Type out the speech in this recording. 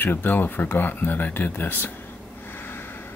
They'll have forgotten that I did this.